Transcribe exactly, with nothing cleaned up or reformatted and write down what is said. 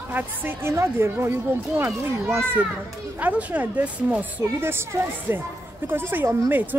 I see, e no dey run, you go go and when you wan save money. I don't sure dey small, so you dey stress them because you say your mate.